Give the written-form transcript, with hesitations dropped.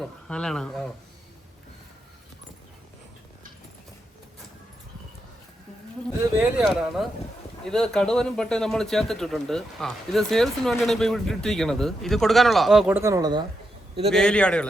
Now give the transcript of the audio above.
നല്ലതാണ്. ഇത് വേലിയാടാണ്. ഇത് കടുവനും പട്ടയും നമ്മൾ ചേർത്തിട്ടിട്ടുണ്ട്. ഇത് സെയിൽസിന് വേണ്ടിയാണ് ഇപ്പൊ ഇവിടെ ഇട്ടിരിക്കണത്. ഇത് കൊടുക്കാനുള്ള? ആ, കൊടുക്കാനുള്ളതാ. ഇത്. വേലിയാടുകൾ.